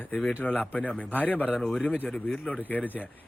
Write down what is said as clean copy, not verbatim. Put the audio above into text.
ഈ വീട്ടിലുള്ള അപ്പനും അമ്മയും ഭാര്യയും ഭർത്താവും ഒരുമിച്ച് ഒരു വീട്ടിലോട്ട് കയറി.